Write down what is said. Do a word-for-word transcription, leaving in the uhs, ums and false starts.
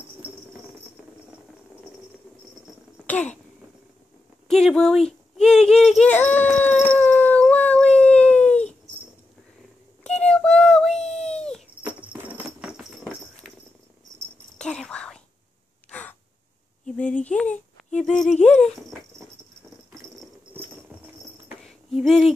Get it. Get it, Wowie. Get it, get it, get it. Oh, Wowie. Get it, Wowie. Get it, Wowie. You better get it. You better get it. You better.